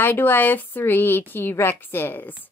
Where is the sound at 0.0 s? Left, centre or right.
Left.